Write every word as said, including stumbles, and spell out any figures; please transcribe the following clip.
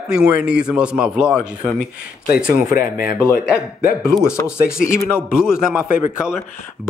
Definitely wearing these in most of my vlogs, you feel me? Stay tuned for that, man. But look, that, that blue is so sexy. Even though blue is not my favorite color, but